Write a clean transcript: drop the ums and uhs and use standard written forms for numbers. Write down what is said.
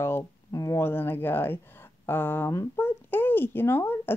More than a guy. But hey, you know what?